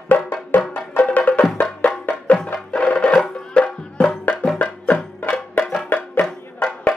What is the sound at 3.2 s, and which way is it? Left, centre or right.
Music, centre.